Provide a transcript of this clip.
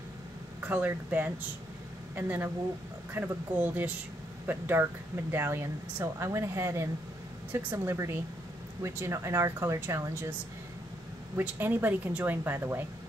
colored bench, and then a kind of a goldish but dark medallion. So I went ahead and took some liberty, which in our color challenges, which anybody can join, by the way.